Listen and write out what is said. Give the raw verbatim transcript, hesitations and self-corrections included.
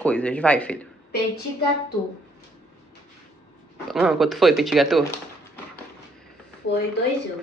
Coisas. Vai, filho. Petit gâteau. Ah, quanto foi, petit gâteau? Foi dois euros.